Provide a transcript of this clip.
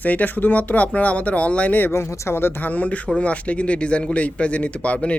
তো এটা শুধুমাত্র আপনারা আমাদের অনলাইনে এবং হচ্ছে আমাদের ধানমন্ডি শোরুমে আসলে কিন্তু এই ডিজাইনগুলো এই প্রাইসে নিতে পারবেন।